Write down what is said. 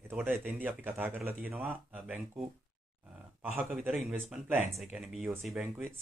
එතකොට එතෙන්දී අපි කතා කරලා තියෙනවා බැංකු පහක විතර ඉන්වෙස්ට්මන්ට් ප්ලෑන්ස්. ඒ කියන්නේ BOC බැංකුවේ,